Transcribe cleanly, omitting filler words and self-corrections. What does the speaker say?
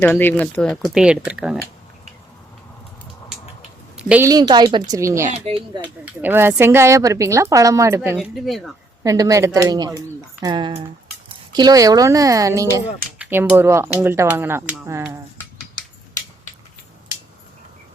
இது வந்து இவங்க குத்தையை எடுத்திருக்காங்க. டெய்லியும் காய் பறிச்சிருவீங்க? செங்காயா பறிப்பீங்களா, பழமா எடுப்பீங்க? ரெண்டுமே தான். ரெண்டுமே எடுத்துருவீங்க. கிலோ எவ்வளோன்னு நீங்கள்? 80 ரூபா உங்கள்கிட்ட வாங்கினா.